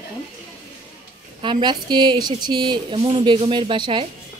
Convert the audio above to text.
আমরা আজকে এসেছি মনু বেগমের বাসায়।